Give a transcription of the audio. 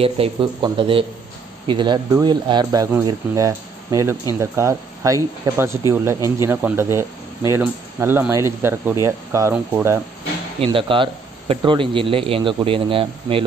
Type கொண்டது. இதில் dual ஏர் பேக்கும் இருக்குங்க. மேலும் இந்த car high capacity உள்ள என்ஜினை கொண்டது. மேலும் நல்ல மைலேஜ் தரக்கூடிய காரும் கூட. இந்த கார் பெட்ரோல் இன்ஜினில் இயங்கக்கூடியதுங்க. மேலும்.